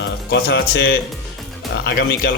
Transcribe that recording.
কথা আছে আগামীকাল।